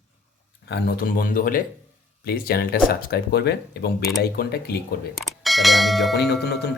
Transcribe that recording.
আর নতুন বন্ধু হলে প্লিজ চ্যানেলটা সাবস্ক্রাইব করবে এবং বেল আইকনটা ক্লিক করবে, তাহলে আমি যখনই নতুন নতুন।